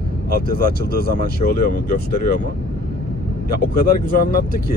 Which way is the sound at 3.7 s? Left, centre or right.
Left.